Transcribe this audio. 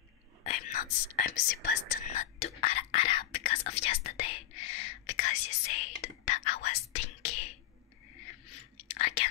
I'm not. I'm supposed to not do ara ara because of yesterday. Because you said that I was stinky. I can.